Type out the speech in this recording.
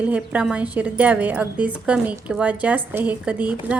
हे प्रमाणशीर द्यावे. अगदीच कमी किंवा जास्त हे कधीही.